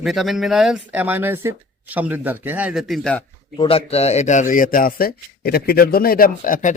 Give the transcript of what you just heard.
Vitamin, minerals, amino acid সমৃদ্ধ আর কি। হ্যাঁ, এই যে তিনটা প্রোডাক্ট এটার ইয়েতে আছে, এটা ফিডের জন্য, এটা ফ্যাট।